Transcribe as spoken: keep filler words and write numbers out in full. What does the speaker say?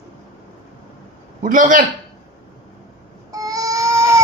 उठ लवकर.